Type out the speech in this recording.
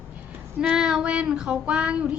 หน้าแว่นเขากว้างอยู่ที่